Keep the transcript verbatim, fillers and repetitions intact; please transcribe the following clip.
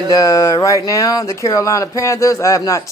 Uh, right now, the Carolina Panthers, I have not